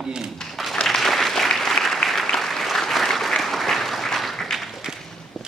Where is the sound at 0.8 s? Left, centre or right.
Centre.